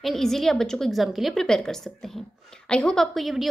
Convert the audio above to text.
And easily आप बच्चों को एग्जाम के लिए प्रिपेयर कर सकते हैं। I hope आपको ये वीडियो।